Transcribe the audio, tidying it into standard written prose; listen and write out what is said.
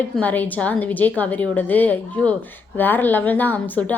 மேரேஜாக அந்த விஜய் காவேரியோடது, ஐயோ வேறு லெவல் தான் அப்படின்னு சொல்லிட்டு.